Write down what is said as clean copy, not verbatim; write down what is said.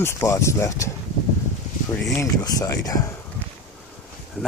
Spots left for the Angel side. And